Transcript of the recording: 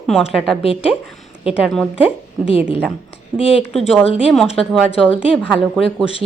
মশলাটা বেটে এটার মধ্যে দিয়ে দিলাম। দিয়ে একটু জল দিয়ে, মশলা ধোয়া জল দিয়ে ভালো করে কষিয়ে।